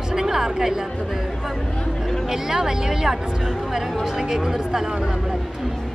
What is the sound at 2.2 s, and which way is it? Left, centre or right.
A woman's voice, centre.